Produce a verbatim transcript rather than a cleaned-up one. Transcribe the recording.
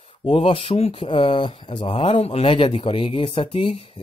Olvassunk, ez a három, a negyedik a régészeti.